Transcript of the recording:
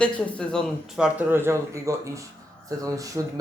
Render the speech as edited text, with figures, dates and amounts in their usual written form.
Witajcie, sezon czwarty rozdział drugiego i sezon siódmy.